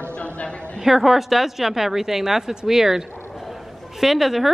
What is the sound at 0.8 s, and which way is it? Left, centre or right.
A woman's voice, centre.